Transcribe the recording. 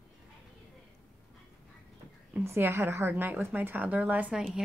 And see, I had a hard night with my toddler last night. He